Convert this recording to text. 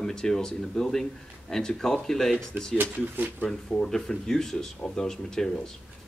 Materials in a building and to calculate the CO2 footprint for different uses of those materials.